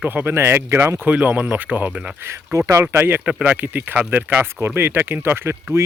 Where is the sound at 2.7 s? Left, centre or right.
Right.